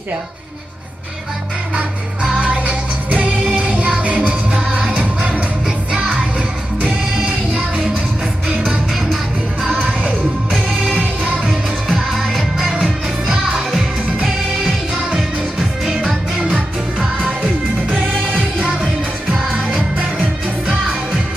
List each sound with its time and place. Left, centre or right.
2.4 s music: right
8.9 s music: centre
9.8 s music: right
11.9 s music: centre
12.8 s music: centre
16.4 s music: right